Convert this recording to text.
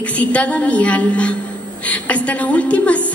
Excitada mi alma, hasta la última.